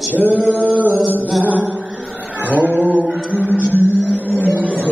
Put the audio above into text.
Just now come to Jesus.